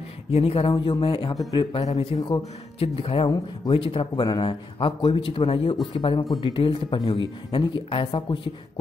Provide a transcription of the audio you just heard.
ये नहीं कर रहा हूँ जो मैं यहाँ पे पैरामीशियम को चित्र दिखाया हूँ वही चित्र आपको बनाना है। आप कोई भी चित्र बनाइए उसके बारे में आपको डिटेल से पढ़नी होगी, यानी कि ऐसा कुछ।